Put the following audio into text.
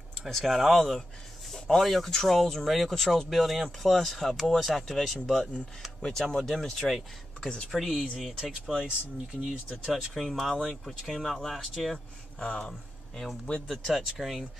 It's got all the audio controls and radio controls built in, plus a voice activation button, which I'm going to demonstrate because it's pretty easy. It takes place, and you can use the touchscreen MyLink, which came out last year. And with the touchscreen,